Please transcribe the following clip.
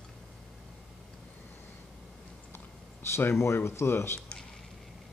Same way with this.